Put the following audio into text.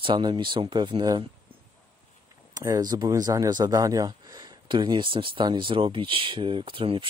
Mi są pewne zobowiązania, zadania, których nie jestem w stanie zrobić, które mnie